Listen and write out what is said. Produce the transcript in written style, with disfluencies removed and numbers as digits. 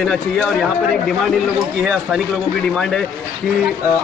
देना चाहिए। और यहाँ पर एक डिमांड इन लोगों की है, स्थानिक लोगों की डिमांड है कि।